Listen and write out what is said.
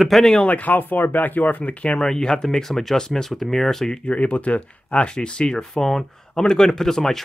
Depending on like how far back you are from the camera, you have to make some adjustments with the mirror so you're able to actually see your phone. I'm gonna go ahead and put this on my